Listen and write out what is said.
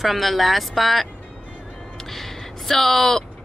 From the last spot. So